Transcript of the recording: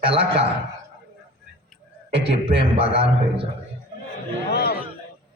এলাকা একটি প্রেম বাগান হয়ে যাবে।